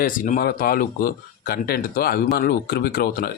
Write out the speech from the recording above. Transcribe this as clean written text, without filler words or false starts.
సినిమాల తాలూకు కంటెంట్తో అభిమానులు ఉక్కిరిబిక్కిరి అవుతున్నారు.